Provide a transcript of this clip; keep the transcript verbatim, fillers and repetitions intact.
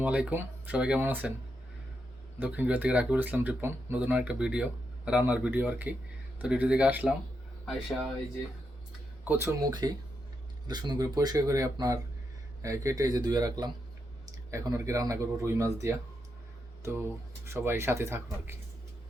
আলাইকুম, সবাই কেমন আছেন? দক্ষিণ কোরিয়া থেকে রাকিবুল ইসলাম রিপন, নতুন একটা ভিডিও, রান্নার ভিডিও আর কি। তো ডিউটি থেকে আসলাম, আইসা এই যে কচুর মুখী এটা সুন্দর করে পরিষ্কার করে আপনার কেটে এই যে ধুয়ে রাখলাম। এখন আর কি রান্না করবো রুই মাছ দিয়া। তো সবাই সাথে থাকুন আর কি।